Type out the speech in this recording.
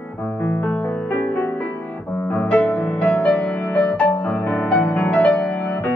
(no speech)